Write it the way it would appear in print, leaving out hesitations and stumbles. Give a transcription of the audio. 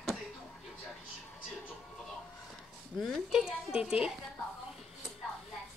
嗯，弟弟。